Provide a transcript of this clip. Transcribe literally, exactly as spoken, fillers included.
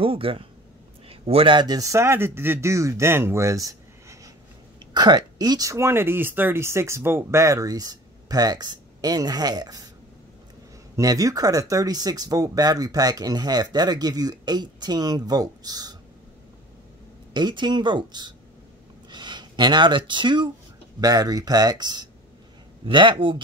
Hooga. What I decided to do then was cut each one of these thirty-six volt batteries packs in half. Now, if you cut a thirty-six volt battery pack in half, that'll give you eighteen volts. eighteen volts. And out of two battery packs, that will